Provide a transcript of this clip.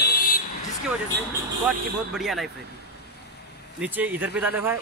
जिसकी वजह से कॉट की बहुत बढ़िया लाइफ रहती है। नीचे इधर भी डाला हुआ है।